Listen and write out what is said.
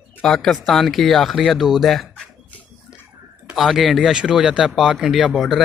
पाकिस्तान की आखिरी हदूद है, आगे इंडिया शुरू हो जाता है, पाक इंडिया बॉर्डर।